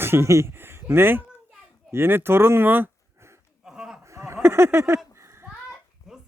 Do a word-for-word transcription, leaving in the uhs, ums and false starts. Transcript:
Ne? Yeni torun mu?